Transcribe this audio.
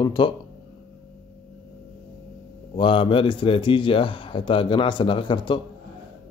Waa meel istiraatiiji ah, xitaa ganacsi naqon karto.